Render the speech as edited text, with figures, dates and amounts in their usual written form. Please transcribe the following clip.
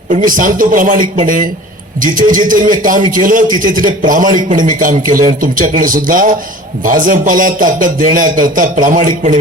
पण मी सांगतो प्रामाणिकपणे, जिथे जिथे मी काम केलं तिथे तिथे प्रामाणिकपणे मी काम केलं आणि तुमच्याकडे सुद्धा भाजपाला ताकद देण्याकरता प्रामाणिकपणे.